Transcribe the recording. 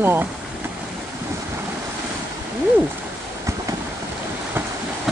오.